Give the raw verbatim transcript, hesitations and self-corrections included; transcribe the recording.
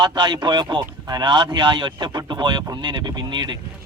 വഫാത്തായി പോയപ്പോ അനാഥയായി ഒറ്റപ്പെട്ടു പോയ പുണ്യനബി പിന്നീട്.